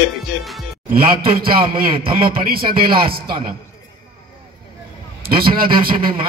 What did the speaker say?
लातूरच्या मी धम्म परिषदेला असताना दुसऱ्या दिवशी मी.